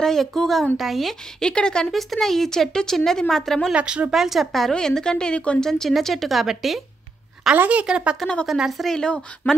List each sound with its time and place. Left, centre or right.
0.0 s speech: centre
1.4 s a woman's voice: centre
1.9 s a woman's voice: centre
3.7 s speech: right
4.1 s a woman's voice: centre; by 5.6 s left
5.6 s a woman's voice: centre
7.5 s a woman's voice: right
7.8 s speech: centre
8.5 s speech: centre
8.8 s a woman's voice: centre